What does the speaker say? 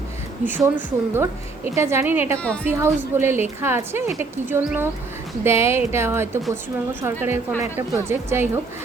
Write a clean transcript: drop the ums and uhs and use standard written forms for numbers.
ভীষণ সুন্দর। এটা জানি না, এটা কফি হাউস বলে লেখা আছে, এটা কী জন্য দেয়, এটা হয়তো পশ্চিমবঙ্গ সরকারের কোনো একটা প্রজেক্ট, যাই হোক।